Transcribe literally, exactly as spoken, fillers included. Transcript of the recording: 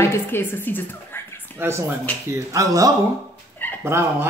Like his kids, because he just don't like his kids. I just don't like my kids. I love them, but I don't like.